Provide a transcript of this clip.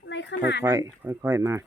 อะไรขนาด ค่อยๆค่อยๆมา